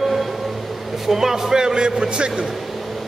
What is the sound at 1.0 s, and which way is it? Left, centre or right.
A man's voice, centre.